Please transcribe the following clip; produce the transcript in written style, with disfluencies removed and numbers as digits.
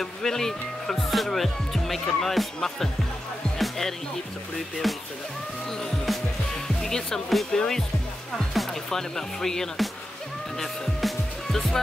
Really considerate to make a nice muffin and adding heaps of blueberries in it. You get some blueberries, you find about 3 in it, and that's it. This one.